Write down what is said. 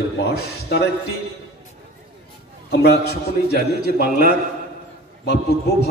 বাস। তারা একটি, আমরা সকলেই জানি যে বাংলার বা পূর্ব